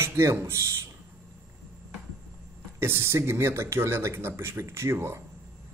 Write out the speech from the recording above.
Temos esse segmento aqui, olhando aqui na perspectiva, ó.